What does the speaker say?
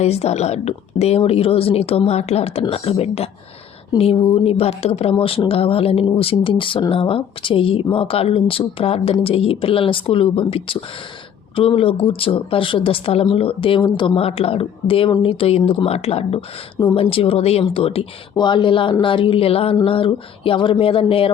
Praise the lord. దేవుడు ఈరోజు నీతో మాట్లాడుతున్నాడు బిడ్డ. నీవు నీ భర్తకు ప్రమోషన్ కావాలని నువ్వు చింతించుతున్నావా? చెయ్యి. మోకాళ్ళుంచు, ప్రార్థన చెయ్యి, పిల్లల్ని స్కూలుకు పంపించు, రూములో కూర్చో, పరిశుద్ధ స్థలంలో దేవునితో మాట్లాడు. దేవుడు నీతో ఎందుకు మాట్లాడు? నువ్వు మంచి హృదయంతో, వాళ్ళు ఎలా అన్నారు, వీళ్ళు ఎలా అన్నారు, ఎవరి మీద నేరం.